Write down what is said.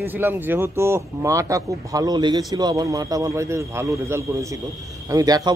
নিয়েছিলাম যেহেতু মাটা খুব ভালো লেগেছিল আমার, মাটা আমার বাড়িতে ভালো রেজাল্ট করেছিল। আমি দেখাবো।